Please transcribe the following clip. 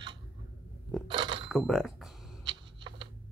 Go back.